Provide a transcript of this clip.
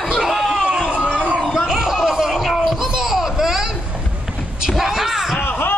Come on, man! Twice!